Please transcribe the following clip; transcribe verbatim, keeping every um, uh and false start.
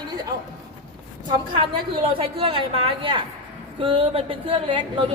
นี่เอา สำคัญเนี่ยคือเราใช้เครื่องไอมาร์เนี่ยคือมันเป็นเครื่องเล็กเรา